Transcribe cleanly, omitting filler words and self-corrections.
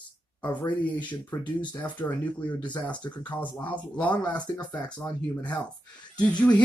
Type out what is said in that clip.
Of radiation produced after a nuclear disaster can cause long-lasting effects on human health. Did you hear?